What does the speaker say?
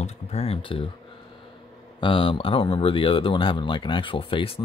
To compare him to. I don't remember the other one having like an actual face in